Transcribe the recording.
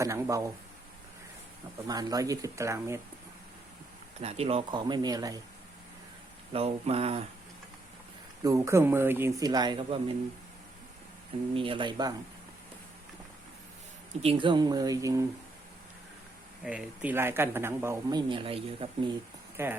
ผนังเบา ประมาณ 120 ตารางเมตร ขณะที่รอของไม่มีอะไร เรามาดูเครื่องมือยิงซีไลน์ครับว่ามันมีอะไรบ้าง จริงๆ เครื่องมือยิง ซีไลน์กั้นผนังเบาไม่มีอะไรเยอะครับ มีแค่